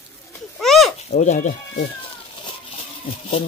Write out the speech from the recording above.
Udah.